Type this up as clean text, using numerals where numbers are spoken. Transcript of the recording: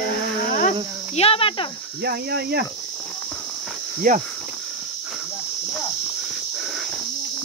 यबाट। या या या या।